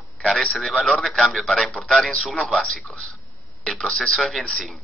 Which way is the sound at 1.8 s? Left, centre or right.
Left.